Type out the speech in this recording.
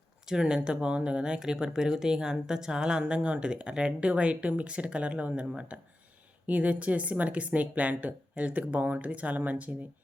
చూడండి ఎంత బాగుందో కదా! క్రీపర్ పెరిగితే ఇక అంతా చాలా అందంగా ఉంటుంది. Red white mixed కలర్లో ఉందన్నమాట. ఇది వచ్చేసి మనకి స్నేక్ ప్లాంట్, హెల్త్కి బాగుంటుంది, చాలా మంచిది.